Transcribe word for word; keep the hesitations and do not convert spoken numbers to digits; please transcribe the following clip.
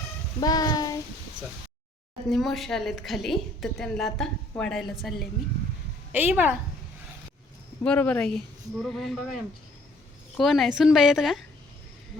Bye. आणि मावशी आलेत खाली, तर त्यांना आता वाढायला चालले मी. ए बाळा, बरोबर आहे की? बरोबर बघा आमची. कोण आहे? सुनबाई आहेत का?